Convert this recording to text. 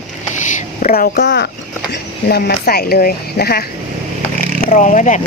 เราก็ นำมาใส่เลยนะคะ รองไว้แบบ